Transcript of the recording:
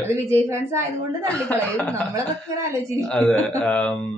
അത് വിജയ് ഫാൻസ് ആയതുകൊണ്ട് തള്ളിക്കളയും, നമ്മളതൊക്കെ ഇങ്ങനെ ആലോചിച്ചിരിക്കും. അതെ.